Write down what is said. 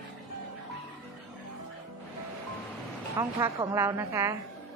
ห้องพักของเรานะคะ